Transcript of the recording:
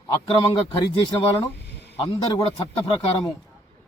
అక్రమంగా ఖరీదు చేసిన వాళ్ళను అందరూ కూడా చట్ట ప్రకారము.